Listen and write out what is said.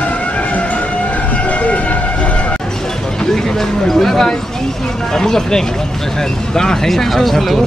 Bye bye. We moeten even denken, want wij zijn daarheen gegaan. Zijn zo gelopen.